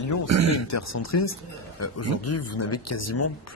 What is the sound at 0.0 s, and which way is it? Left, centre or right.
Speech, left.